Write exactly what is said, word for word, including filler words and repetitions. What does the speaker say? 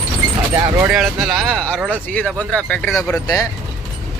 ಅದೇ ಆ ರೋಡ್ ಹೇಳದ್ನಲ್ಲ, ಆ ರೋಡಲ್ಲಿ ಸೀದಾ ಬಂದರೆ ಆ ಫ್ಯಾಕ್ಟ್ರಿದಾಗ ಬರುತ್ತೆ.